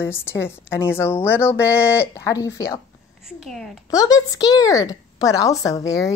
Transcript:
Loose tooth. And he's a little bit, how do you feel? Scared. A little bit scared, but also very